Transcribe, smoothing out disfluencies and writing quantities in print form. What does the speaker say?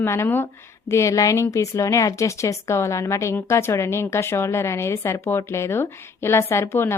మనము lining పీస్లోనే adjust చేసుకోవాలన్నమాట. ఇంకా చూడండి, ఇంకా షోల్డర్ అనేది సరిపోవట్లేదు. ఇలా సరిపోయిన.